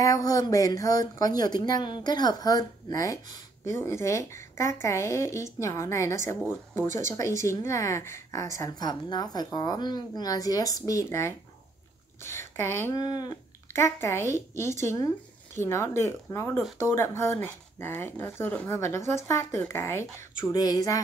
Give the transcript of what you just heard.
Cao hơn, bền hơn, có nhiều tính năng kết hợp hơn. Đấy, ví dụ như thế. Các cái ý nhỏ này nó sẽ bổ trợ cho các ý chính là sản phẩm nó phải có USB đấy. Các cái ý chính thì nó được tô đậm hơn này. Đấy, nó tô đậm hơn và nó xuất phát từ cái chủ đề đi ra.